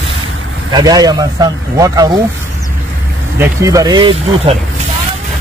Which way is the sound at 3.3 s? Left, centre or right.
Centre.